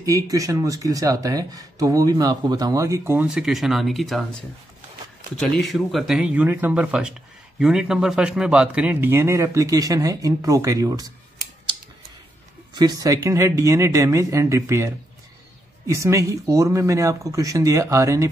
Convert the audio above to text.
एक क्वेश्चन मुश्किल से आता है, तो वो भी मैं आपको बताऊंगा कि कौन से क्वेश्चन आने की चांस है। तो चलिए शुरू करते हैं। Unit number first. Unit number first में बात करें डीएनए रेप्लिकेशन है इन प्रोकैरियोट्स। फिर सेकंड है DNA damage and repair. इसमें ही और में मैंने आपको क्वेश्चन दिया है आरएनए।